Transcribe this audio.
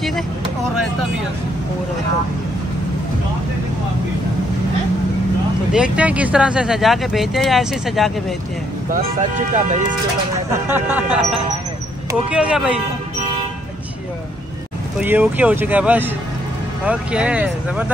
चीज़ है और रायता भी है। और रायता भी है। तो देखते हैं किस तरह से सजा के भेजते हैं या ऐसे सजा के भेजते हैं। बस सच का भाई इसके ऊपर ओके हो गया भाई। अच्छा तो ये ओके हो चुका है बस। ओके ज़बरदस्त।